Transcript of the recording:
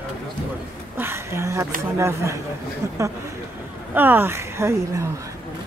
Ach, ja, Herz, mein Nerven. Ach, heilo.